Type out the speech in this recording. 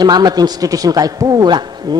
इमामत institution का एक पूरा।